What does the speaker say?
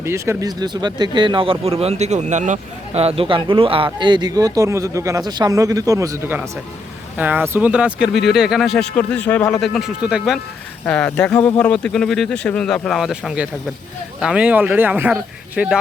বিশেষ করে বিজলি সুপার থেকে, নগর পরিবহন থেকে অন্যান্য দোকানগুলো। আর এইদিকেও তরমুজের দোকান আছে, সামনেও কিন্তু তরমুজের দোকান আছে। সুবন্ধুরা, আজকের ভিডিওটা এখানে শেষ করতেছি। সবাই ভালো থাকবেন, সুস্থ থাকবেন। দেখা হবে পরবর্তী কোনো ভিডিওতে, সে পর্যন্ত আপনারা আমাদের সঙ্গে থাকবেন। তা আমি অলরেডি আমার সেই।